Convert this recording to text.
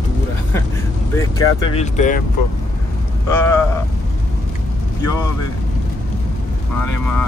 Beccatevi il tempo. Ah, piove. Male male.